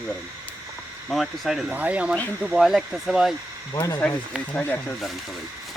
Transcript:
মামা একটু সাইডে যান। ভাই আমার কিন্তু ভয় লাগতেছে ভাই। ভয় নাই ভাই। সাইডে একসাথে দাঁড়ান সবাই।